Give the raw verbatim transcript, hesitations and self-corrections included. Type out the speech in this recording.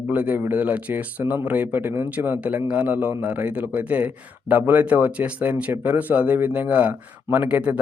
డబ్బులు అయితే విడుదల చేస్తున్నాం. రేపటి నుంచి మన తెలంగాణలో ఉన్న రైతులకు అయితే డబ్బులు అయితే వచ్చేస్తాయని చెప్పారు. సో అదేవిధంగా మనకైతే.